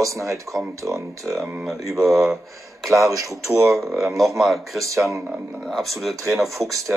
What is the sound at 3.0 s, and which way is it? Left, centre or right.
Speech, right.